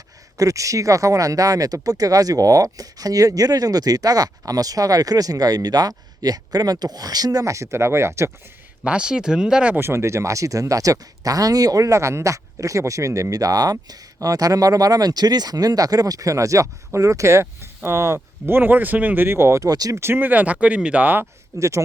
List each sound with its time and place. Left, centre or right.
0.3 s speech: right
8.8 s speech: centre
9.7 s speech: right
13.3 s speech: right
18.5 s speech: right
19.6 s speech: right
20.0 s speech: right
21.5 s speech: right